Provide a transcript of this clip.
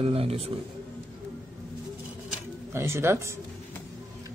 Line this way. Can you see that?